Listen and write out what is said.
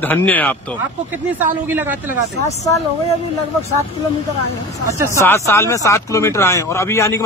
धन्य है आप तो। आपको कितनी साल होगी लगाते लगाते? 7 साल हो गए, अभी लगभग 7 किलोमीटर आए हैं। अच्छा, 7 साल में 7 किलोमीटर आए हैं। और अभी यानी कि।